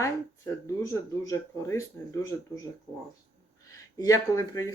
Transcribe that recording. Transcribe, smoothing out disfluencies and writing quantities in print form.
Це дуже-дуже корисно і дуже-дуже класно. І я коли приїхала.